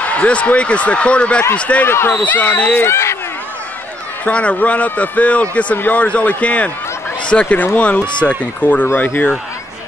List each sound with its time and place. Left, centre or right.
0.0 s a man's voice: left
1.9 s speech: left
2.1 s speech: left
2.9 s speech: left
4.2 s a man's voice: left